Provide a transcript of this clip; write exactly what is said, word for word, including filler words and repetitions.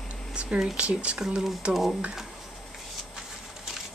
It's very cute. It's got a little dog.